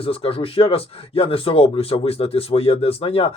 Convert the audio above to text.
Скажу ще раз, я не соромлюся визнати своє незнання.